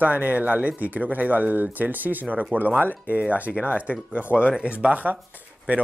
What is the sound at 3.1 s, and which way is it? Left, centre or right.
Speech, right.